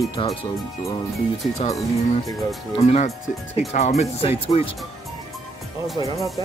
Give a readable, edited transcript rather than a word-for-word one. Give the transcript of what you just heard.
TikTok, so do your TikTok again, man. TikTok, Twitch. I mean, not TikTok. I meant to say Twitch. I was like, I'm not that.